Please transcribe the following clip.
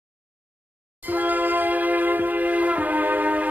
(no speech)